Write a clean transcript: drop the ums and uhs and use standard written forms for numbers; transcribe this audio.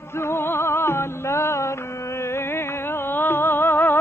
على الرياض.